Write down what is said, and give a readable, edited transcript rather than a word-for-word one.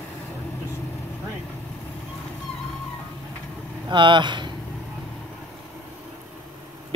Just straight.